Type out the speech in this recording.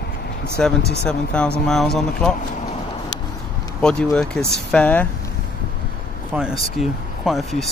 77,000 miles on the clock. Bodywork is fair. Quite a few.